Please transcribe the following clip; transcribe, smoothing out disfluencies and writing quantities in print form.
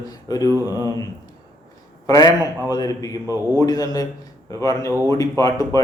ഒരു പ്രേമം അവതരിപ്പിക്കുമ്പോൾ ഓടി തന്നെ പറഞ്ഞ് ഓടി പാട്ട്.